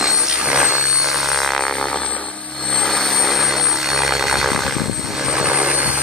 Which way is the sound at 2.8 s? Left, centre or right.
Centre.